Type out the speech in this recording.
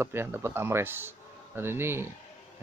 Ya, dapat armrest. Dan ini.